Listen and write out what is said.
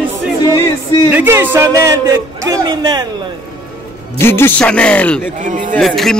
Guigui Chanel, des criminels. Guigui Chanel, le criminel.